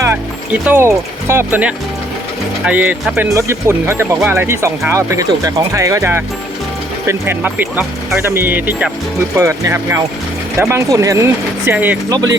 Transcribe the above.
อีโต้ครอบตัวเนี้ย ไอถ้าเป็นรถญี่ปุ่นเขาจะบอกว่าอะไรที่สองเท้าเป็นกระจกแต่ของไทยก็จะ เป็นแผ่นมาปิดเนาะเขาก็จะมีที่จับมือเปิดเนี่ยครับเงา แต่บางฝุ่นเห็นเสียเอกลพบุรี